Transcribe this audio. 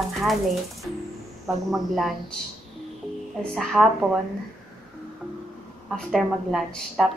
Tanghali, bago mag-lunch. Tapos sa hapon, after mag-lunch. Tapos